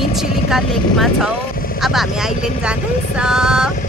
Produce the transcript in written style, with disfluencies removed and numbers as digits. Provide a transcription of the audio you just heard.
चिलिका लेकमा छौँ। अब हामी आइल्यान्ड जाँदैछ।